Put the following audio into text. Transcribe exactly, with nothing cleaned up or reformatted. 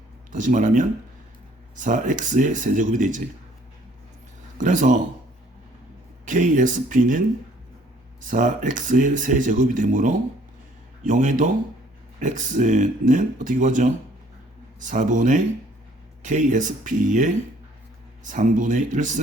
다시 말하면 사엑스의 세제곱이 되지. 그래서 케이에스피는 사엑스의 세제곱이 되므로 용해도 X는 어떻게 구하죠? 사분의 케이에스피의 삼분의 일 승.